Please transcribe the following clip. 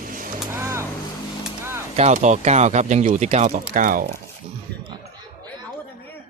9-9ครับ ยังอยู่ที่9-9